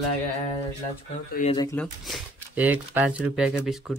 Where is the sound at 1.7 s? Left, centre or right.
Centre.